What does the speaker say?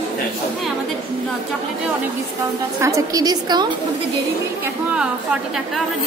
হ্যাঁ, আমাদের চকলেটে অনেক ডিসকাউন্ট আছে। আচ্ছা, কি ডিসকাউন্ট? আমাদের ডেয়ারি মিল্ক এখন 40 টাকা আমরা।